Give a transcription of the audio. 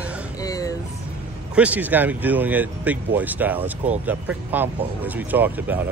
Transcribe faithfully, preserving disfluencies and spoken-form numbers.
Is Christy's gonna be doing it big boy style. It's called uh, Prik Pompo, as we talked about.